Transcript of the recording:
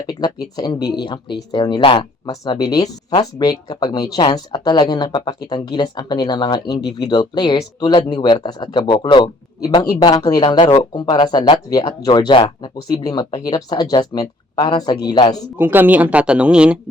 Malapit-lapit sa NBA ang playstyle nila. Mas mabilis, fast break kapag may chance at talagang nagpapakitang gilas ang kanilang mga individual players tulad ni Huertas at Caboclo. Ibang-iba ang kanilang laro kumpara sa Latvia at Georgia na posibleng magpahirap sa adjustment para sa Gilas. Kung kami ang tatanungin,